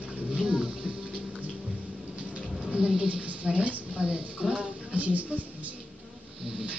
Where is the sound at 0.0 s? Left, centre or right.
Right.